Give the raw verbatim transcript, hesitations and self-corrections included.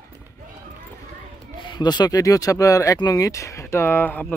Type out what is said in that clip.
দর্শক, এটি হচ্ছে আপনার এক নং ইট, এটা আপনার।